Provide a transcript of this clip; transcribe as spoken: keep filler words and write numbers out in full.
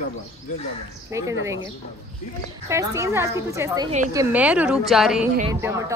नहीं करने देंगे। खैर, सीन्स आज के कुछ ऐसे हैं कि मैं और रूप जा रहे हैं।